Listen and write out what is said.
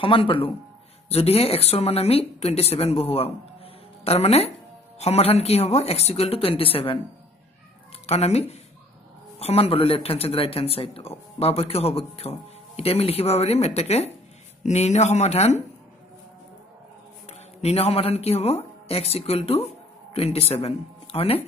সমান পালোঁ, যদিহে এক্সৰ মান আমি 27 বহুৱাওঁ। তাৰমানে সমাধান কি হ'ব? X equal to 27, কাৰণ আমি সমান পালোঁ left hand side, right hand side, বাওঁপক্ষ সোঁপক্ষ। এতিয়া আমি লিখিব পাৰিম এতেকে নিৰ্ণয় সমাধান কি হ'ব? X equal to 27, হয়নে?